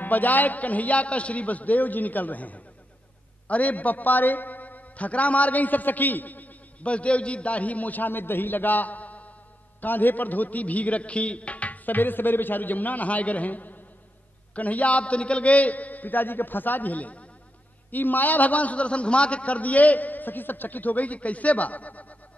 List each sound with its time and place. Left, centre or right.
0.0 s a man's voice: left
6.8 s a man's voice: left
17.9 s a man's voice: left